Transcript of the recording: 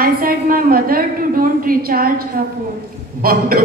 I said my mother to don't recharge her phone. Wonderful.